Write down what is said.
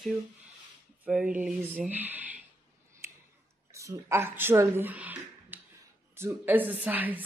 Feel very lazy to actually do exercise.